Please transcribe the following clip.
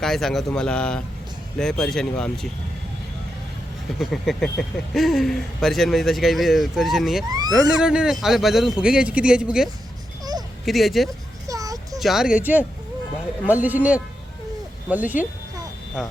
काय सांगा तुम्हाला, लय परेशानी बा आमची. परेशानी म्हणजे तशी काही परेशानी नाही आहे. रड नाही, रड नाही रे. आले बाजारातून फुगे घ्यायचे. किती घ्यायचे फुगे? किती घ्यायचे? चार घ्यायचे. मला देशील एक? मला देशील? हां.